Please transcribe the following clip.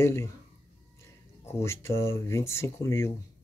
Ele custa 25 mil.